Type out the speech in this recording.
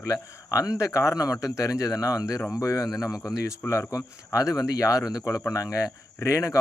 அந்த காரணம் மட்டும் தெரிஞ்சதுன்னா வந்து ரொம்பவே வந்து நமக்கு வந்து யூஸ்ஃபுல்லாக இருக்கும். அது வந்து யார் வந்து கொலை பண்ணாங்க, ரேணுகா.